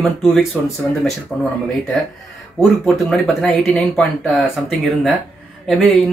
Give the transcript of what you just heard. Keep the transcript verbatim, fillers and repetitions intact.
Month two weeks once வந்து measure பண்ணுவோம் நம்ம வெயிட்டை. ஊருக்கு போகிறதுக்கு முன்னாடி பார்த்தீங்கன்னா eighty nine point something இருந்தேன். மேபி.